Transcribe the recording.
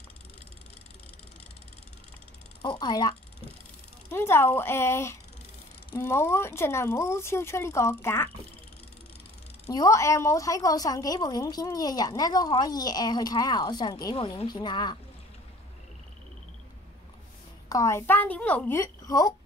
好，係啦，咁就唔好盡量唔好超出呢個格。如果冇睇過上幾部影片嘅人呢，都可以去睇下我上幾部影片啊。過嚟斑點鱸魚，好。